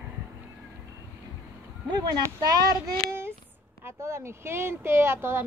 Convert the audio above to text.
Muy buenas tardes a toda mi gente, a toda